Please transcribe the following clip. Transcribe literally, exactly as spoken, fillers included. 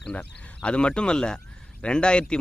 அது மட்டுமல்ல, ரெண்டாயிரத்தி.